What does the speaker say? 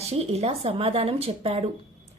ఇలా సమాధానం చెప్పాడు.